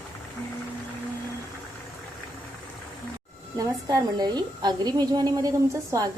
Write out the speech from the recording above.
नमस्कार मंडळी, आगरी मेजवानीमध्ये तुमचं स्वागत.